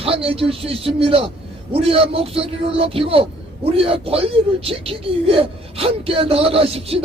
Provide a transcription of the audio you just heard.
강해질 수 있습니다. 우리의 목소리를 높이고 우리의 권리를 지키기 위해 함께 나아가십시다.